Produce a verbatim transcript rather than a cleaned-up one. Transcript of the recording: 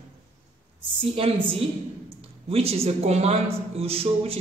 C M D, which is a command will show, which